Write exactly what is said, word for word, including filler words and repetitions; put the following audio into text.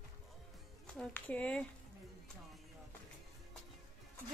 Okay.